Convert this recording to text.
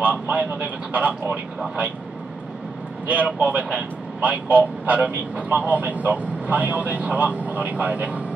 は前の出口からお降りください。JR 神戸線、舞子、垂水、須磨方面と山陽電車はお乗り換えです。